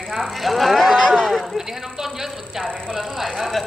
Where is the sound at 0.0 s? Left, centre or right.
Centre.